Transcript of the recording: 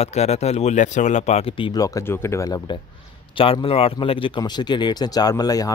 बात कर रहा था वो लेफ्ट साइड वाला पार्क है पी ब्लॉक का, जो कि डेवलप्ड है। 4 मरला और 8 मरला के जो कमर्शियल के रेट्स हैं, 4 मरला यहाँ।